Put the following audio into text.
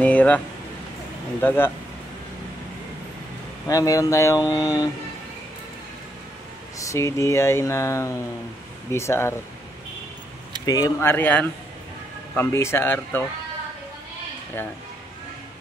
Nira. Ang daga. Ngayon, meron tayong CDI ng Visa R. PMR yan. Pambisa R to. Ayan.